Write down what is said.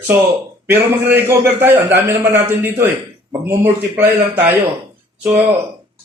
So, pero magre-recover tayo. Ang dami naman natin dito eh. Magmumultiply lang tayo. So,